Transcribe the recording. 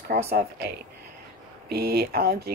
Cross off A. B, algae.